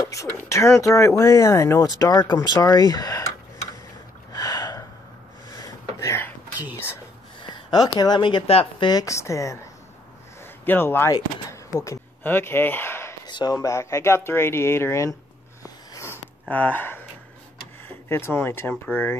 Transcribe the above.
So we can turn it the right way, and I know it's dark, I'm sorry. There, jeez. Okay, let me get that fixed and get a light. Okay, so I'm back. I got the radiator in. It's only temporary.